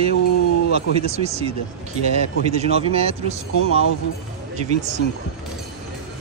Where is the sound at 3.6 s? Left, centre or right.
Left.